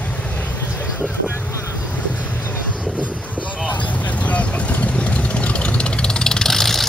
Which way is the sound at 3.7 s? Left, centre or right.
Left.